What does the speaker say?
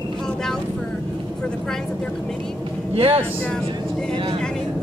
Called out for the crimes that they're committing. Yes. And